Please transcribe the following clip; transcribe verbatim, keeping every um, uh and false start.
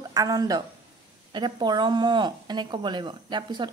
আনন্দ। এতিয়া পৰম এনেকৈ ক'ব লাগিব। তাৰপিছত।